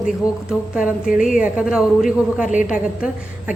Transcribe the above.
ಹೋಗ್ತಾರಂತೇಳಿ. ಯಾಕಂದ್ರೆ ಅವ್ರ ಊರಿಗೆ ಹೋಗ್ಬೇಕಾದ್ರೆ ಲೇಟ್ ಆಗತ್ತೆ.